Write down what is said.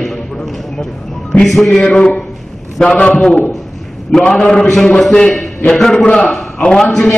Peaceful year. దాదాపు law and order విషయానికి వస్తే ఎక్కడ కూడా అవాంఛనీయ.